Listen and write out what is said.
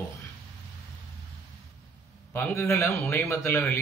பங்குகளை முனைமத்தில்.